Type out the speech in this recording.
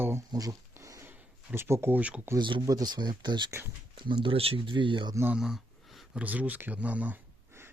Можу розпаковочку колись зробити свої аптечки. У мене, до речі, їх дві є. Одна на розгрузки, одна на